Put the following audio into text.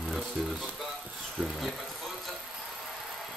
This is Struna.